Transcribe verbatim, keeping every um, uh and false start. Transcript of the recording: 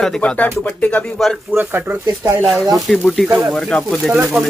दुपट्टा, दुपट्टे का भी वर्क पूरा कटवर्क के स्टाइल आएगा, बूटी बूटी का वर्क आपको देखने को।